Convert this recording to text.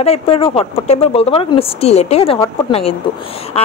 টাইপের হটপট টাইপের বলতে পারো, কিন্তু স্টিলের, ঠিক আছে, হটপট না কিন্তু।